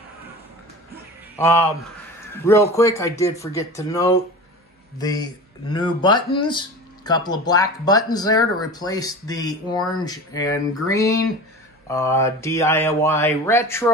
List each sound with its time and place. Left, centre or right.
1.4 s speech: centre